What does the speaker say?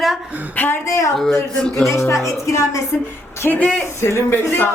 Perde yaptırdım. Evet, güneşten etkilenmesin. Kedi Selim Bey.